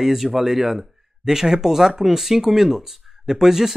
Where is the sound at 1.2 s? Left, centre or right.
Centre.